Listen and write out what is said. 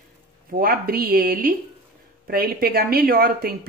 Vou abrir ele, pra ele pegar melhor o tempero.